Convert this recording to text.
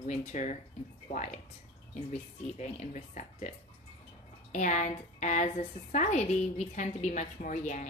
Winter and quiet and receiving and receptive. And as a society, we tend to be much more yang.